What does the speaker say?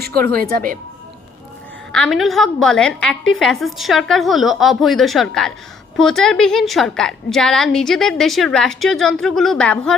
দুষ্কর হয়ে যাবে। আমিনুল হক বলেন, একটি ফ্যাসিস্ট সরকার হলো অবৈধ সরকার, ভোটারবিহীন সরকার, যারা নিজেদের দেশের রাষ্ট্রীয় যন্ত্রগুলো ব্যবহার।